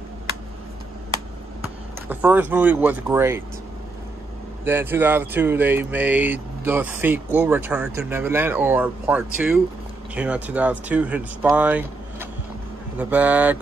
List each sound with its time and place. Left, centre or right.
2.0 s speech: centre
4.6 s speech: centre